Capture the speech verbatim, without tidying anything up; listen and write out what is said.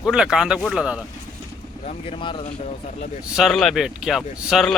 कुठला कांदा कुठला दादा? रामगिरी महाराजांचा गाव सरला बेट. सरला बेट. क्या सरला.